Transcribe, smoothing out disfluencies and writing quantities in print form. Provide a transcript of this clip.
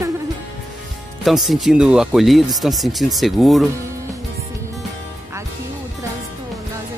Estão se sentindo acolhidos, estão se sentindo seguros? Sim, sim. Aqui o trânsito, nós